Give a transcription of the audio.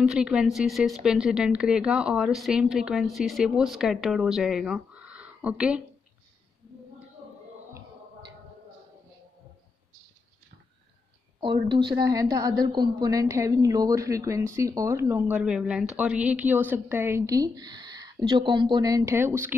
Frequency से इस पे इंसिडेंट करेगा और सेम फ्रीक्वेंसी से वो स्कैटर्ड हो जाएगा। ओके, और दूसरा है the other component having lower frequency और लॉन्गर वेवलेंथ। और ये क्या हो सकता है कि जो कंपोनेंट है उसकी